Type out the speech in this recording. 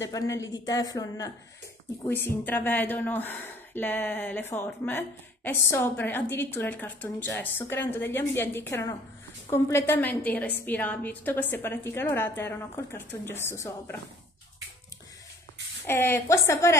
Dei pannelli di Teflon di cui si intravedono le forme e sopra addirittura il cartongesso, creando degli ambienti che erano completamente irrespirabili. Tutte queste pareti colorate erano col cartongesso sopra. E questa parete